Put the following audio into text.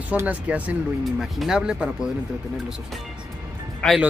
Personas que hacen lo inimaginable para poder entretener los ojos. Ahí lo